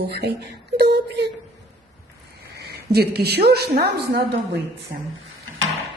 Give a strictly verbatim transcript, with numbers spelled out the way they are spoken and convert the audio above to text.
Добре. Дітки, що ж нам знадобиться?